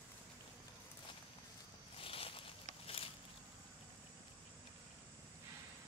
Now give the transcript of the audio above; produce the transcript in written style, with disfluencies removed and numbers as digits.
(no speech)